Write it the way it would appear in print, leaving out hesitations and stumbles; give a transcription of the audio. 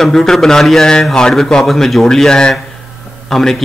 Computer बना लिया है, हार्डवेयर को आपस में जोड़ लिया है, हमने।